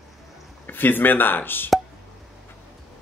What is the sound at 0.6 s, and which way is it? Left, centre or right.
Speech, left.